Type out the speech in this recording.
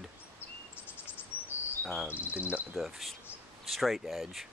The straight edge.